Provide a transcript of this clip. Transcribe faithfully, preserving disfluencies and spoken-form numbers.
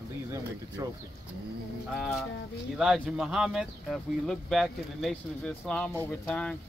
Leave them with the trophy. Uh, Elijah Muhammad, if we look back at the Nation of Islam over time,